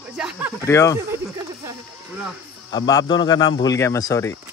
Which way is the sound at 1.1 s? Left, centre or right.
Centre.